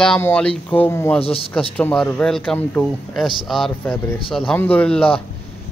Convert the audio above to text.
अस्सलामुअलैकुम मुअज़्ज़ज़ customer, welcome to SR Fabrics. अल्हम्दुलिल्लाह।